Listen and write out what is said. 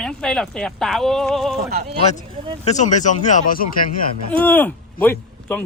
ยังใส่แล้วแสบตาโอ้ย ว่าคือซุ่มไปส่องเหือบ่ซุ่มแข่งเหือแหม เออบุ้ยสอง